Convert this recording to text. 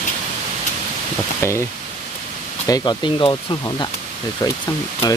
Peb, peb kom ti nkaus txheej hauv ntag, tshuav ib txheej,